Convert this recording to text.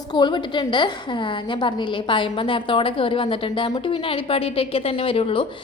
School വിട്ടിട്ടുണ്ട്. ഞാൻ പറഞ്ഞില്ലേ പായുമ്പോൾ നേരത്തോടെ കയറി വന്നിട്ടുണ്ട്. അമ്മുട്ടി പിന്നെ അടിപ്പാടിയിട്ടൊക്കെ തന്നെ വരുള്ളൂ.